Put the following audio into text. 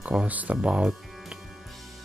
Cost about.